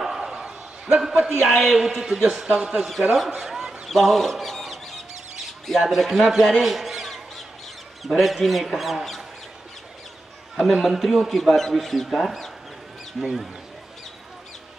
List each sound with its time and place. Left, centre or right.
0.0 s a sound: centre
1.6 s a man's voice: centre
3.2 s fowl: centre
3.9 s a sound: centre
5.8 s a man's voice: centre
10.5 s a man's voice: centre